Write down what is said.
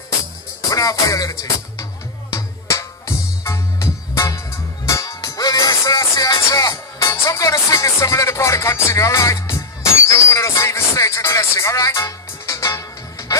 We're not violate the thing. Well, yes, Selassie, so I'm going to sing this song and let the party continue, all right? Then we're going to just leave the stage with blessing, all right?